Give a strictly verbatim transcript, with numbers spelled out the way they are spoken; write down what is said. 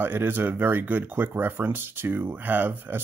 Uh, it is a very good quick reference to have as